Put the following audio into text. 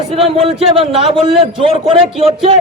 শ্রীরাম বলছে এবং না বললে জোর করে কি হচ্ছে?